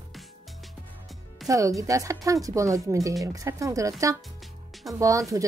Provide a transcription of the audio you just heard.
그래서 여기다 사탕 집어넣어주면 돼요. 이렇게 사탕 들었죠? 한번 도전.